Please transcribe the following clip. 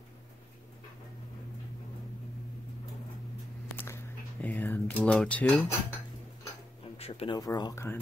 And low 2. I'm tripping over all kinds.